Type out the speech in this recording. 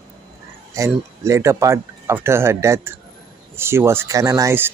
And later part after her death, she was canonized.